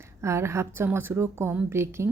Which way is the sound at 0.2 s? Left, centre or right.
Right.